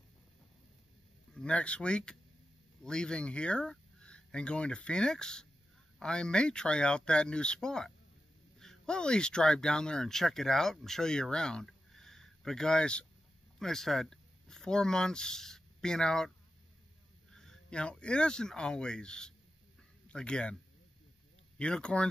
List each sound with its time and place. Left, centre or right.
1.3 s speech: centre
17.3 s speech: centre
21.5 s speech: centre